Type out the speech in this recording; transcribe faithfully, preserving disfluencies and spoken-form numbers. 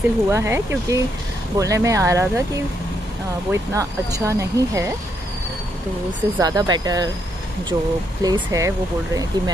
हुआ है क्योंकि बोलने में आ रहा था कि वो इतना अच्छा नहीं है, तो उससे ज़्यादा बेटर जो प्लेस है वो बोल रहे हैं कि मैं।